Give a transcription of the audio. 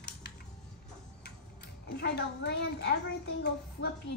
And try to land every single flip you